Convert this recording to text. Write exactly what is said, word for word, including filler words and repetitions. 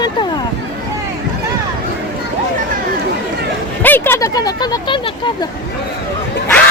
এই কাদা কাদা কাদা কাদা কাদা।